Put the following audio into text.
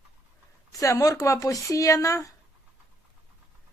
Все, морква посіяна.